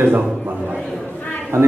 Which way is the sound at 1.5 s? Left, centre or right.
Right.